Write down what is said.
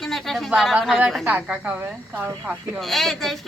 বাবা খাবে, একটা কাকা খাবে, কারো কাকি হবে।